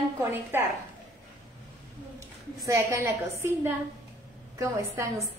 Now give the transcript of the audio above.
Conectar. Estoy acá en la cocina. ¿Cómo están ustedes?